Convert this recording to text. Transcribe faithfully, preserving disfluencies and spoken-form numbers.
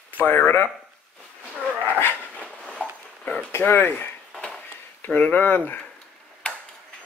Fire it up. Okay, turn it on.